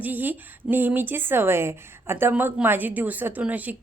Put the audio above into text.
ही नेहमीची सवय आहे. आता मग माझी दिवसातून अशी.